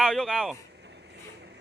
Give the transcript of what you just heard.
เอายกเอา